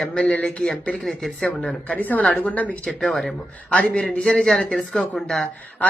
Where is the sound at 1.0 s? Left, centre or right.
Centre.